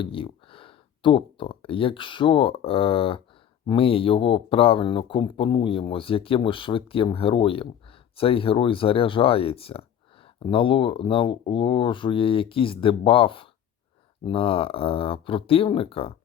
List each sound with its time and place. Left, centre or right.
0.0 s speech: centre